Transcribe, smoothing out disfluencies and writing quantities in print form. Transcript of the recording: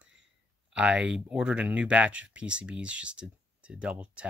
I ordered a new batch of PCBs just to double